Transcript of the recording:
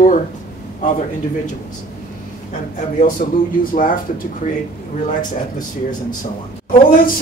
Other individuals. And we also use laughter to create relaxed atmospheres and so on. All that.